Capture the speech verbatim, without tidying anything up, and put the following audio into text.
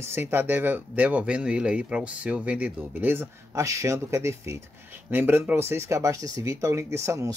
Sem estar devolvendo ele aí para o seu vendedor, beleza? Achando que é defeito. Lembrando para vocês que abaixo desse vídeo tá o link desse anúncio.